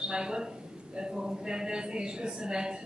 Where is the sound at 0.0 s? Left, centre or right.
Right.